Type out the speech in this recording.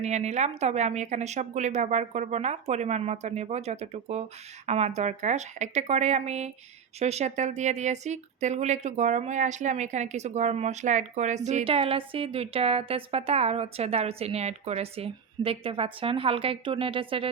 নিয়ে নিলাম। তবে আমি এখানে সবগুলি ব্যবহার করব না, পরিমাণ মতো নেব যতটুকু আমার দরকার। একটা কড়াই আমি সরিষার তেল দিয়ে দিয়েছি। তেলগুলো একটু গরম হয়ে আসলে আমি এখানে কিছু গরম মশলা অ্যাড করেছি। 2টা এলাচি, 2টা তেজপাতা আর হচ্ছে দারুচিনি অ্যাড করেছি। দেখতে পাচ্ছেন হালকা একটু নেড়ে চেড়ে।